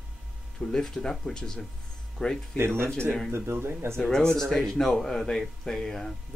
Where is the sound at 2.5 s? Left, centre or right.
Right.